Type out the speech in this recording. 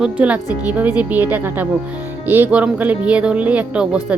সহ্য লাগছে, কীভাবে যে বিয়েটা কাটাবো। এই গরমকালে বিয়ে ধরলেই একটা অবস্থা।